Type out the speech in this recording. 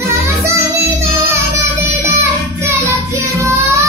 Abraza a mi madre, dile que la quiero.